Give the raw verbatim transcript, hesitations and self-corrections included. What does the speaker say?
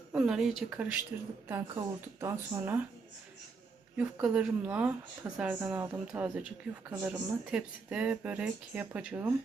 Bunları iyice karıştırdıktan, kavurduktan sonra yufkalarımla, pazardan aldığım tazecik yufkalarımla tepside börek yapacağım.